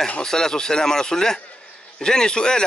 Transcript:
والصلاة والسلام على رسول الله. جاني سؤال.